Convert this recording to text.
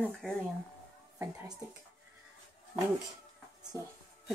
And curly and fantastic. I think, let's see.